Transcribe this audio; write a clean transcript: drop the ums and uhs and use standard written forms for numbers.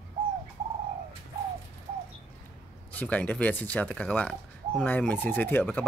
Chim Cảnh Đất Việt xin chào tất cả các bạn. Hôm nay mình xin giới thiệu với các